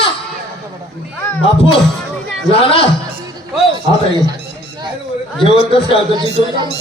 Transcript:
बापू, नाना, आता ये. जेवण कसं काय होतं? चिचून.